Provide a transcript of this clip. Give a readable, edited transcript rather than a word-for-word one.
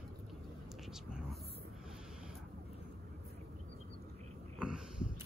Сейчас мы его.